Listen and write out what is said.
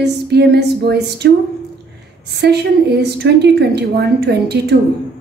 Is PMS Boys 2. Session is 2021-22.